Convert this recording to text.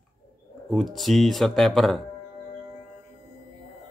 Uji stepper.